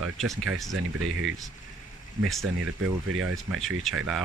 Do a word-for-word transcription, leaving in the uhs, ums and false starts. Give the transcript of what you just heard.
So just in case there's anybody who's missed any of the build videos, make sure you check that out.